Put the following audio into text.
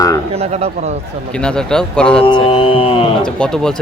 কেনাকাটাও করা যাচ্ছে। কেনাকাটাও করা যাচ্ছে। আচ্ছা, কত বলছে?